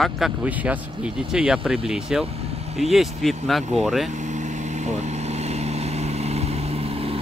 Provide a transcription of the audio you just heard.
Так, как вы сейчас видите, я приблизил. Есть вид на горы. Вот.